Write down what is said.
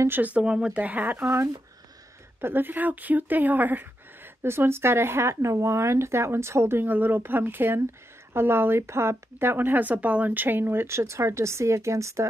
Is the one with the hat on. But look at how cute they are. This one's got a hat and a wand. That one's holding a little pumpkin, a lollipop. That one has a ball and chain, which it's hard to see against the